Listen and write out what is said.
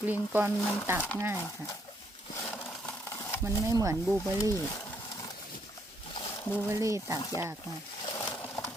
Green Gone มันตักง่ายค่ะ มันไม่เหมือนบลูเบอร์รี่ บลูเบอร์รี่ตักยากมาก